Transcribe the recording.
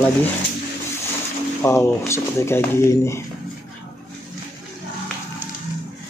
Lagi. Wow, seperti kayak gini.